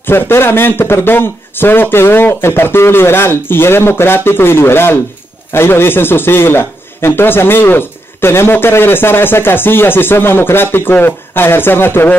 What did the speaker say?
Certeramente, perdón, solo quedó el Partido Liberal, y es democrático y liberal. Ahí lo dice en su sigla. Entonces, amigos, tenemos que regresar a esa casilla si somos democráticos a ejercer nuestro voto.